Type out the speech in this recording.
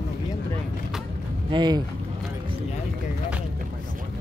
Noviembre. Ey. Ya el que agarra.